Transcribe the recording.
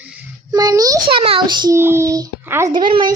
मनीषा मावशी. आज दिवस.